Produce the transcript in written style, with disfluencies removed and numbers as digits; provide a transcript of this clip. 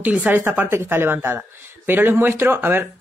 Utilizar esta parte que está levantada. Pero les muestro, a ver.